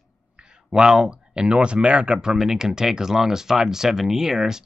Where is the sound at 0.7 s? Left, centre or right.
Centre.